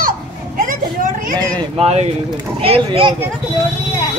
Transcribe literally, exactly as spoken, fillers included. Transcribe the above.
कहते झलोड़ रही है। नहीं नहीं मारेगी नहीं, खेल रही हो तो। कहते झलोड़ रही है।